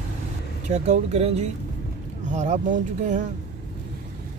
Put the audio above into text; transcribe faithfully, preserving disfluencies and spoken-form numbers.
Checkout करें जी, हारा पहुंच चुके हैं।